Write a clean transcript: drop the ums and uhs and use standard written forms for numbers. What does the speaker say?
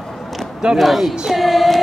W. H.